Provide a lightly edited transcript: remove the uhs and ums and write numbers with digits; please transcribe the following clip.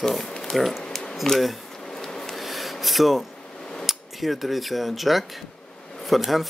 So here there is a jack for the